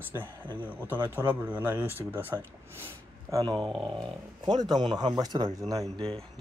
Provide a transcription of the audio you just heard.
ですね、お互いトラブルがないようにしてください。壊れたものを販売してるわけじゃないんで。